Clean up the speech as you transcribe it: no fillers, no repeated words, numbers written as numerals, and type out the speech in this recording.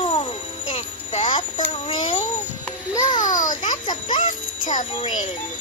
Is that the ring? No, that's a bathtub ring.